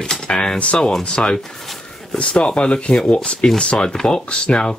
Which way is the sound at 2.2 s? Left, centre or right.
Left.